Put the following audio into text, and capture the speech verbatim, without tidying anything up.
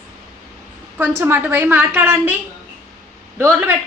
కొంచెం అటు పోయి మాట్లాడండి. డోర్లు పెట్టు.